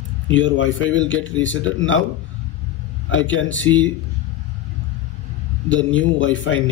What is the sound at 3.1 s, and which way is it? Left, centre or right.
Speech, left.